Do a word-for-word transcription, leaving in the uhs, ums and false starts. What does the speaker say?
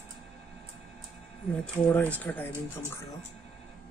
मैं थोड़ा इसका टाइमिंग कम कर रहा हूँ।